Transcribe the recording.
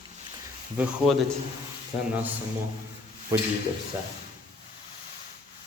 Виходить, це на само Поділля все.